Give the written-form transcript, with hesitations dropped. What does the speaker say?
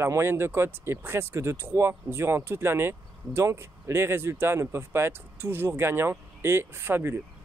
La moyenne de cote est presque de 3 durant toute l'année, donc les résultats ne peuvent pas être toujours gagnants et fabuleux.